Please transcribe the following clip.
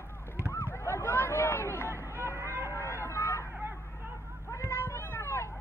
Well done, Jamie.